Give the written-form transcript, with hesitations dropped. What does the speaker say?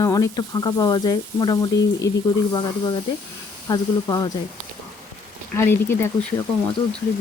অনেকটা ফাঁকা পাওয়া যায়, মোটামুটি এদিক ওদিক বাগাতে বাগাতে ফাঁসগুলো পাওয়া যায়। আর এদিকে দেখো সেরকম অজর ঝুড়ি।